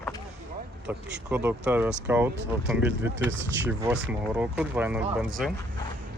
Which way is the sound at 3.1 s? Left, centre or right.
Right.